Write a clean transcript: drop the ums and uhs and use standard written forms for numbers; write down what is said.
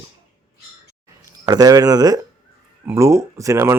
അടുത്തതായി വരുന്നത് blue cinnamon.